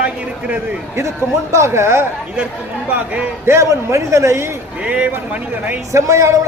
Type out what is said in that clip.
இருக்கிறது. இதுக்கு முன்பாக இதற்கு முன்பாக தேவன் மனிதனை தேவன் மனிதனை செம்மையானவனாய்.